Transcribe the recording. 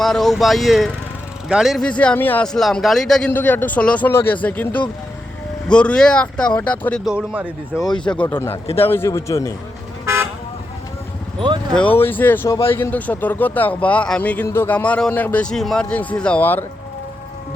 আমার ও বাইয়ে গাড়ির পিছে আমি আসলাম, গাড়িটা কিন্তু একটু স্লো স্লো গেছে, কিন্তু গরুয়ে একটা হঠাৎ করে দৌড় মারি দিছে। ওইসে ঘটনা, কিতা হয়েছে বুঝছো নি? সেও হইছে, সবাই কিন্তু সতর্ক থাকবা। আমি কিন্তু আমার অনেক বেশি ইমার্জেন্সি যাওয়ার।